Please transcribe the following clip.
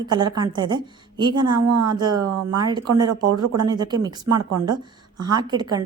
Colour ಕಾಣ್ತಾ ಇದೆ. ಈಗ ನಾವು ಅದು ಮಾಡಿಟ್ಕೊಂಡಿರೋ ಪೌಡ್ರು ಕೂಡ ಇದಕ್ಕೆ ಮಿಕ್ಸ್ ಮಾಡಿಕೊಂಡು ಹಾಕಿಟ್ಕೊಂಡು.